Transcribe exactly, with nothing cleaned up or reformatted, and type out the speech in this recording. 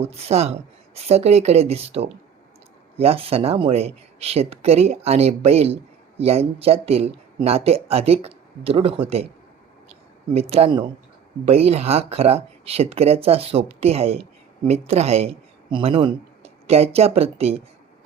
उत्साह सगळीकडे दिसतो. या सणामुळे शेतकरी आणि बैल यांच्यातील नाते अधिक दृढ होते. मित्रांनो, बैल हा खरा शेतकऱ्याचा सोबती आहे, मित्र आहे. म्हणून त्याच्याप्रती.